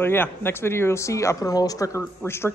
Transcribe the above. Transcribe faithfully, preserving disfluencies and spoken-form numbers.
So yeah, next video you'll see I put an oil restrictor, restrictor.